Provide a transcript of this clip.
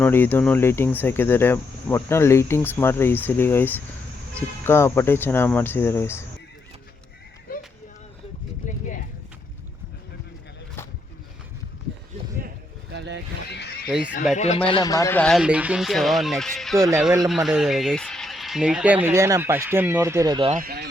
ನೋಡಿ, ಇದನ್ನು ಲೈಟಿಂಗ್ಸ್ ಹಾಕಿದ್ದಾರೆ. ಒಟ್ಟಿನಲ್ಲಿ ಲೈಟಿಂಗ್ಸ್ ಮಾತ್ರ ಈ ಸಲ ಗೈಸ್ ಸಿಕ್ಕಾಪಟ್ಟೆ ಚೆನ್ನಾಗಿ ಮಾಡಿಸಿದ್ದಾರೆ ಗೈಸ್. ಗೈಸ್, ಬೆಟ್ಟದ ಮೇಲೆ ಮಾತ್ರ lightings next level ಮಾಡಿದ್ದಾರೆ guys. Night time ಇದೆ, ನಾನು ಫಸ್ಟ್ ಟೈಮ್ ನೋಡ್ತಿರೋದು.